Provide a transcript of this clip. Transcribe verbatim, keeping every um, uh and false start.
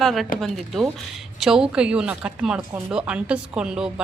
ರಟ್ಟು ಬಂದಿದ್ದು ಚೌಕಾಗಿ ಇವನ್ನ ಕಟ್ ಮಾಡಿಕೊಂಡು ಅಂಟಿಸ್ಕೊಂಡು.